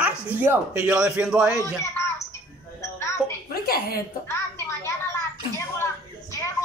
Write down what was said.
Dios. Y yo la defiendo a ella. ¿Pero qué es esto? Nancy, mañana llego.